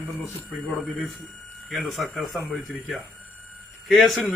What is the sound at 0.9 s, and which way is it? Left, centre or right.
Speech, centre.